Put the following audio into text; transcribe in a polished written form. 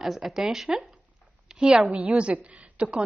As attention. Here we use it to.